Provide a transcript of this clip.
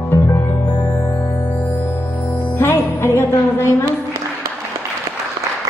はい、ありがとうございます。